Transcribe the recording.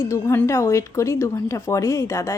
2 ঘন্টা ওয়েট করি, 2 ঘন্টা পরে এই দাদা।